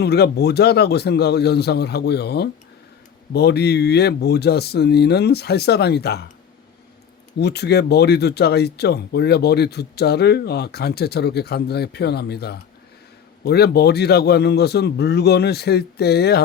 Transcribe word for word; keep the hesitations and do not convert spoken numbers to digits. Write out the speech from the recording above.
우리가 모자라고 생각 연상을 하고요. 머리 위에 모자 쓴 이는 살 사람이다. 우측에 머리 두 자가 있죠. 원래 머리 두 자를 아, 간체자로 이렇게 간단하게 표현합니다. 원래 머리라고 하는 것은 물건을 셀 때에.